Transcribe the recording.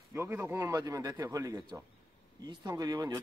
여기서 공을 맞으면 네트에 걸리겠죠. 이스턴 그립은.